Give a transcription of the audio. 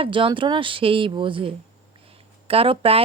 যন্ত্রণা সেই বোঝে। কারো প্রায়।